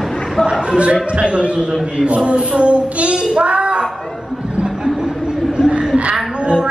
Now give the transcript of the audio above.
Suzuki kok Suzuki. Suzuki. Anu.